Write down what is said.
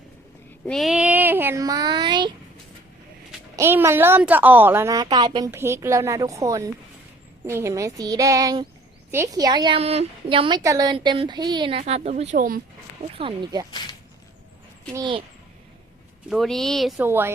นี่เห็นไหม เอ้ยมันเริ่มจะออกแล้วนะ กลายเป็นพริกแล้วนะทุกคน นี่เห็นไหมสีแดง สีเขียวยังไม่เจริญเต็มที่นะคะท่านผู้ชมไม่ขันอีกอะ นี่ ดูดิสวย